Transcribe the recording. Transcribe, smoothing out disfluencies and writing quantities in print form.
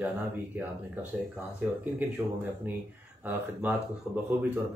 जाना भी कि आपने कब से, कहाँ से और किन किन शोबों में अपनी खिदमात को बखूबी तौर।